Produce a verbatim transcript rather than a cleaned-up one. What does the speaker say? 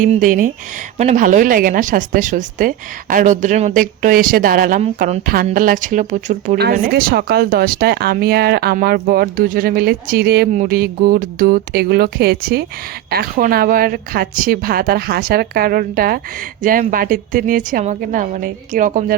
ডিম দিইনি, মানে ভালোই লাগে না সাজতে সুজতে। আর রোদ্রের মধ্যে একটু এসে দাঁড়ালাম, কারণ ঠান্ডা লাগছিল প্রচুর পরিমাণে। আজকে সকাল দশটায় আমি আর আমার বর দুজনে মিলে চিড়ে, মুড়ি, গুড়, দুধ এগুলো খেয়েছি। এখন আবার খাচ্ছি ভাত। আর হাসার কারণটা যে আমি বাটিতে নিয়েছি, আমাকে না মানে কীরকম যেন।